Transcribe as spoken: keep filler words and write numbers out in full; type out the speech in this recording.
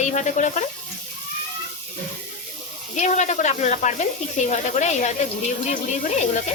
এইভাবে করে করে যেভাবে করে আপনারা পারবেন ঠিক সেইভাবে করে এইভাবে ঘুরিয়ে ঘুরিয়ে ঘুরিয়ে ঘুরিয়ে এগুলোকে।